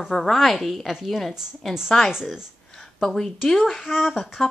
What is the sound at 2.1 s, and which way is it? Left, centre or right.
Speech, centre.